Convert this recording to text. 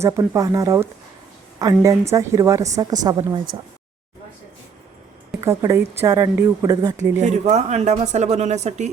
आज आपण पाहणार आहोत अंड्यांचा हिरवा रस्सा कसा बनवायचा. एका कढईत 4 अंडी उकडत घातलेली आहेत. हिरवा अंडा मसाला बनवण्यासाठी.